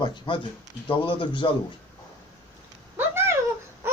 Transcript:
Bakayım hadi. Davula da güzel vur.